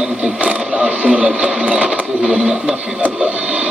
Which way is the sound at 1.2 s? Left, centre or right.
Right.